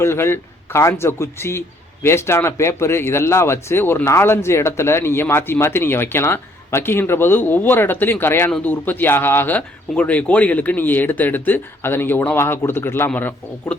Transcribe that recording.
காஞ்ச குச்சி, வேஸ்ட்டான பேப்பரு இதெல்லாம் வச்சு ஒரு 4-5 இடத்துல நீங்கள் மாற்றி மாற்றி நீங்கள் வைக்கலாம். வைக்கின்ற போது ஒவ்வொரு இடத்துலையும் கரையான் வந்து உற்பத்தி ஆக ஆக உங்களுடைய கோழிகளுக்கு நீங்கள் எடுத்து எடுத்து அதை நீங்கள் உணவாக கொடுத்துக்கிட்டலாம்.